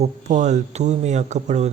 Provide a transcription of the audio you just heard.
உப்பால் தூய்மையாக்கப்படுவதாக.